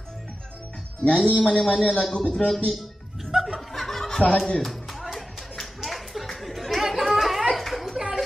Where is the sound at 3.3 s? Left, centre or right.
Centre.